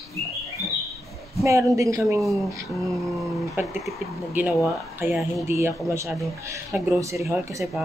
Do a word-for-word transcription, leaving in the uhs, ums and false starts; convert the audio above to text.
Meron din kaming mm, pagtitipid na ginawa, kaya hindi ako masyadong nag-grocery haul kasi pa.